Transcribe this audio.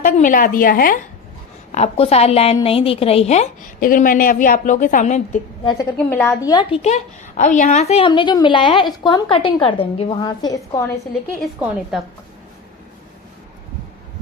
तक मिला दिया है। आपको शायद लाइन नहीं दिख रही है, लेकिन मैंने अभी आप लोगों के सामने ऐसे करके मिला दिया, ठीक है। अब यहाँ से हमने जो मिलाया है इसको हम कटिंग कर देंगे, वहां से इस कोने से लेके इस कोने तक।